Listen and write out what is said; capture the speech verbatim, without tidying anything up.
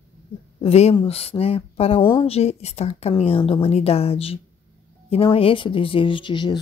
Vemos, né, para onde está caminhando a humanidade. E não é esse o desejo de Jesus.